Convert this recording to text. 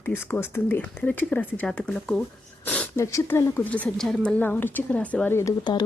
తీసుకువస్తుంది. వృశ్చిక రాశి జాతకులకు నక్షత్రాల కుజుడు సంచారం వలన వృశ్చిక రాశి వారు ఎదుగుతారు.